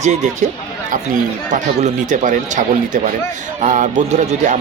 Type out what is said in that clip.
দেখে আপনি পাঠাগুলো নিতে পারেন, ছাগল নিতে পারেন। আর বন্ধুরা, যদি